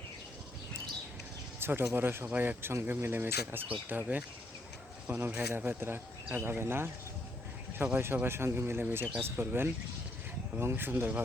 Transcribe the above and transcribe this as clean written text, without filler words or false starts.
ছোট বড় সবাই একসঙ্গে মিলেমিশে কাজ করতে হবে, কোনো ভেদাভেদ রাখা যাবে না। সবাই সবার সঙ্গে মিলেমিশে কাজ করবেন এবং সুন্দরভাবে।